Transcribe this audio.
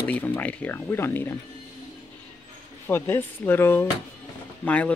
Leave them right here. We don't need them. For this little, my little.